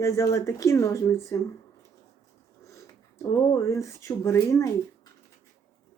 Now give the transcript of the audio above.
Я взяла такі ножниці. О, він з чубриною.